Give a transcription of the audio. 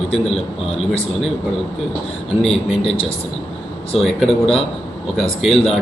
With in the లిమిట్స్లోనే ఇప్పటివరకు అన్నీ maintain చేస్తున్నాం. సో ఎక్కడ కూడా ఒక స్కేల్ దాటి.